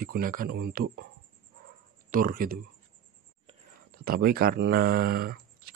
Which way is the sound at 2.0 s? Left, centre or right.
Right.